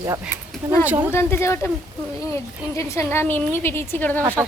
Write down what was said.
যাবে। না, দুধ আনতে যাওয়াটা ইন্টেনশন না, আমি এমনি বেরিয়েছি কারণ আমার।